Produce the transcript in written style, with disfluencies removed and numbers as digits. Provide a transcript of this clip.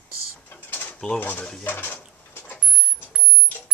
Let's blow on it again.